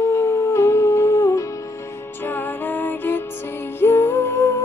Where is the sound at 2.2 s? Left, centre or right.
Left.